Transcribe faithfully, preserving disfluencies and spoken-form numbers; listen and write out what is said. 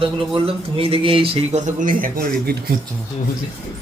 কথাগুলো বললাম, তুমি দেখি এই সেই কথাগুলোই এখন রিপিট করছো বসে বসে।